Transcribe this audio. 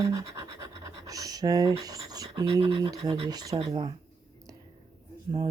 6 i 22. No.